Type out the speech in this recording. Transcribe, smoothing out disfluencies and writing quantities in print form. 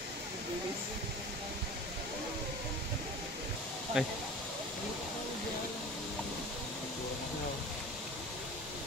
Ay.